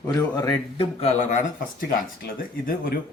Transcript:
ഒരു റെഡ് കളറാണ് ഫസ്റ്റ് കാണിച്ചിട്ടുള്ളത്. ഇത് ഒരു